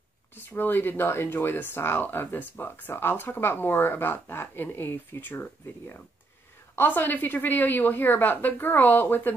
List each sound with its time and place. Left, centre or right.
0.4 s speech: left